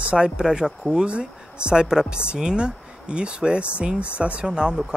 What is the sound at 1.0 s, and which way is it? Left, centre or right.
Speech, right.